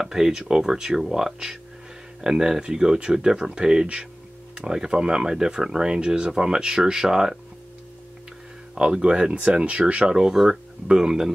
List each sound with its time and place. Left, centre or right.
0.0 s speech: centre
8.7 s speech: centre